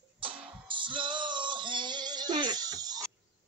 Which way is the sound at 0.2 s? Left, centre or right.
Right.